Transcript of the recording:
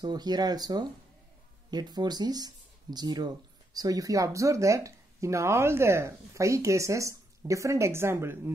So here also net force is 0. So if you observe that in all the 5 cases, different example.